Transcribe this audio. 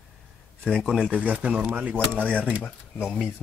Se ven con el desgaste normal, igual la de arriba, lo mismo.